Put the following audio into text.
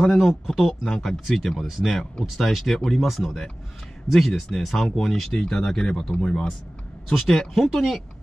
金のことなんかについてもですね、お伝えしておりますので、ぜひですね、参考にしていただければと思います。そして、本当に